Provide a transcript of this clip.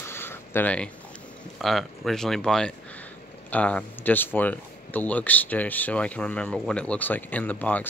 that I originally bought just for the looks, just so I can remember what it looks like in the box.